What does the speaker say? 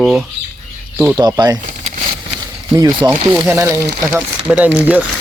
ตู้ต่อไป มีอยู่2ตู้แค่นั้นเองนะครับ ไม่ได้มีเยอะ